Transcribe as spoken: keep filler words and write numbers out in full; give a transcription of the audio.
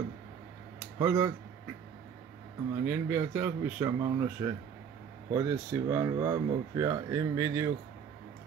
בכל זאת, המעניין ביותר, כפי שאמרנו, שחודש סיוון ו' מופיע עם בדיוק.